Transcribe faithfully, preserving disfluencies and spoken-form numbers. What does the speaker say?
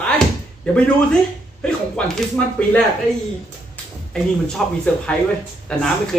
ไปเดี๋ยวไปดูสิเฮ้ยของขวัญคริสต์มาสปีแรกไอ้ ไอ้นี่มันชอบมีเซอร์ไพรส์เว้ยแต่น้าไม่เคย